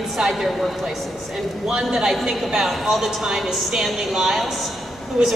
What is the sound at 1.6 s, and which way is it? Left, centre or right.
A woman's voice, centre.